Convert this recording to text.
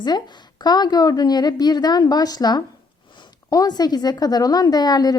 K gördüğün yere 1'den başla 18'e kadar olan değerleri.